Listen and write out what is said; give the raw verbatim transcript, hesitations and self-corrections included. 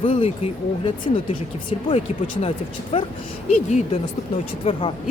Великий огляд цін тижиків Сільпо, які починаються в четвер і діють до наступного четверга.